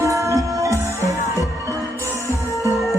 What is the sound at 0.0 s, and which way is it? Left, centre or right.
Music, right.